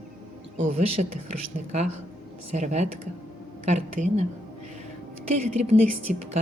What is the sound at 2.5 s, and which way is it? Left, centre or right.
A woman's voice, right.